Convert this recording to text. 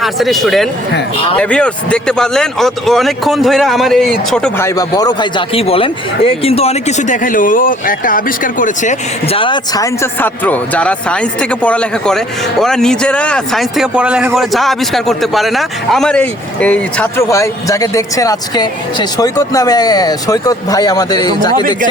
আর্টসের স্টুডেন্ট। হ্যাঁ ভিউয়ার্স, দেখতে পারলেন অনেকক্ষণ ধরে আমার এই ছোট ভাই বা বড় ভাই যাকেই বলেন, এ কিন্তু অনেক কিছু দেখাইলো। ও একটা আবিষ্কার করেছে। যারা সায়েন্সের ছাত্র, যারা সায়েন্স থেকে পড়ালেখা করে, ওরা নিজেরা সায়েন্স থেকে পড়ালেখা করে যা আবিষ্কার করতে পারে না, আমার এই এই ছাত্র ভাই যাকে দেখছেন আজকে, সে সৈকত নামে, সৈকত ভাই আমাদের যাকে দেখছেন।